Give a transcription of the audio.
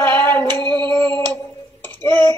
Ni.